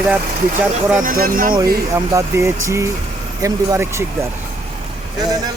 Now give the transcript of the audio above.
এটা বিচার করার জন্যই আমরা দিয়েছি এমডি বারেক শিকদার।